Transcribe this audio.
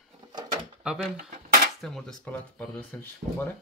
Avem sistemul de spălat pardosel și covoare.